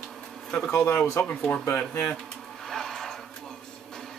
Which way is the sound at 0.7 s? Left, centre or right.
Left.